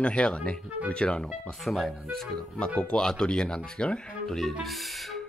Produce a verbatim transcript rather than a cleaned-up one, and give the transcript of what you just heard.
の部屋がね、うちらの、まあ、住まいなんですけど、まあ、ここはアトリエなんですけどね。アトリエです。